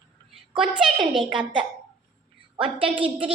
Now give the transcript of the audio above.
കൊച്ചേട്ടന്റെ കത്ത്. ഒറ്റയ്ക്ക് ഇത്തിരി.